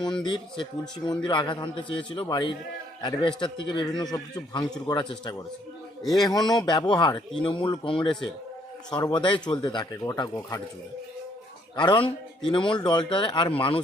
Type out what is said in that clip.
মন্দির, সে তুলসী মন্দিরও আঘাত হানতে চেয়েছিল, বাড়ির অ্যাডভেস্টার থেকে বিভিন্ন সব কিছু ভাঙচুর করার চেষ্টা করেছে। এ হন ব্যবহার তৃণমূল কংগ্রেসের সর্বদাই চলতে থাকে গোটা গোঘাট জুড়ে। কারণ তৃণমূল দলটা আর মানুষ।